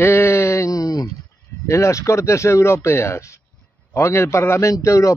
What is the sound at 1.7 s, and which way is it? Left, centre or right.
A man's voice, left.